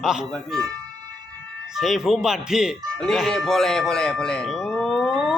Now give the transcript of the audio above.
อ่ะ หมู่บ้านพี่ ชัยภูมิบ้านพี่ อันนี้นี่พอแลพอแลพอแล โอ้